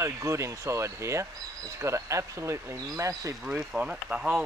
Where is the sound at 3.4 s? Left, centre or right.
Centre.